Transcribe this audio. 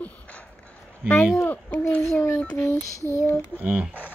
I don't usually lose shield.